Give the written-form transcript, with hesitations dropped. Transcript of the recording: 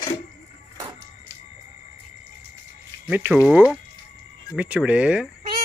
મિઠ્ઠુ, મીઠુડે.